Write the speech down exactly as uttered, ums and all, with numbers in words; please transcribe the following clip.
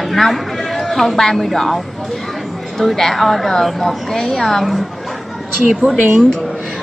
Nóng hơn ba mươi độ. Tôi đã order một cái um, chia pudding.